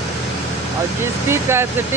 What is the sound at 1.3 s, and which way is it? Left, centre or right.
Speech, centre.